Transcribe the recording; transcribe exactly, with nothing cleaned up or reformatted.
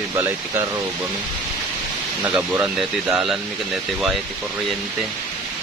Balay ti karuba mi. Nagaburan dito dalan mi ken dito waya ti kuryente.